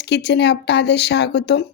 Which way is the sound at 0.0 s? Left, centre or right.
Left.